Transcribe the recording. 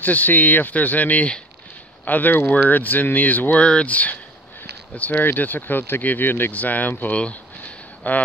To see if there's any other words in these words. It's very difficult to give you an example.